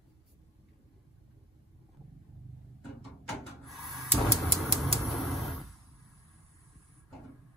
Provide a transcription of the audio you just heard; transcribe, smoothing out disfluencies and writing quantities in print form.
(no speech)